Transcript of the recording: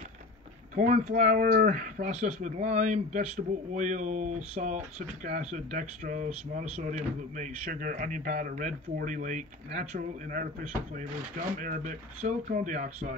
Corn flour processed with lime, vegetable oil, salt, citric acid, dextrose, monosodium glutamate, sugar, onion powder, red 40 lake, natural and artificial flavors, gum arabic, silicone dioxide.